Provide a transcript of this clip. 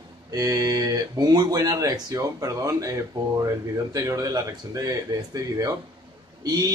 Muy buena reacción, perdón, por el video anterior de la reacción de este video. Y